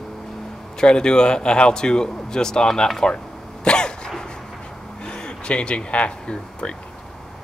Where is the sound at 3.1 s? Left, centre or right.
Left.